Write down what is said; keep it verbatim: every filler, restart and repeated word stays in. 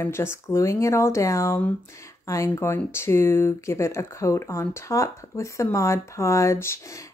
I'm just gluing it all down. I'm going to give it a coat on top with the Mod Podge.